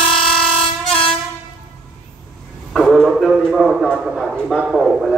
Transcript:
ขบวนรถเที่ยวนี้มาออกจากสถานีบ้านโป่งไปแล้ว